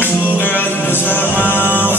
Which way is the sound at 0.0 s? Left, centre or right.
Left.